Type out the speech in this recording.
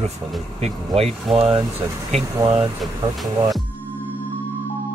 Beautiful. There's big white ones and pink ones and purple ones.